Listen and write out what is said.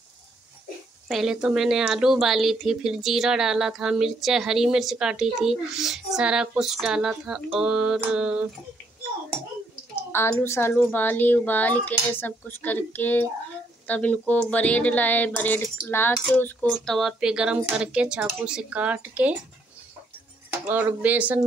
पहले तो मैंने आलू उबाली थी, फिर जीरा डाला था, मिर्च, हरी मिर्च काटी थी, सारा कुछ डाला था। और आलू सालू उबाली, उबाल के सब कुछ करके तब इनको ब्रेड लाए, ब्रेड ला के उसको तवा पे गरम करके चाकू से काट के और बेसन।